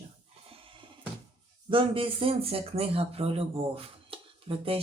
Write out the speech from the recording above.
Домбі син – це книга про любов, про те,